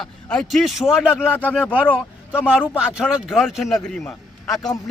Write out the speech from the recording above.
અહીંથી 100 ડગલા તમે ભરો તો મારું પાછળ જ ઘર છે નગરીમાં. આ કંપની.